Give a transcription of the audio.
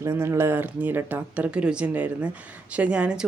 എന്നുള്ളത് അറിഞ്ഞില്ല കേട്ടോ. അത്രയ്ക്ക് രുചി ഉണ്ടായിരുന്നു. പക്ഷെ ഞാൻ.